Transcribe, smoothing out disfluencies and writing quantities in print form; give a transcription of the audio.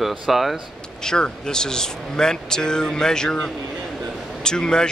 Size? Sure. This is meant to measure two